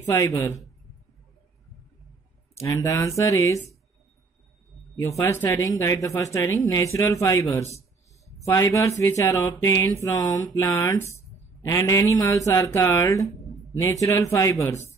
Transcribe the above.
Fiber. And the answer is, your first heading, write the first heading, natural fibers. Fibers which are obtained from plants and animals are called natural fibers.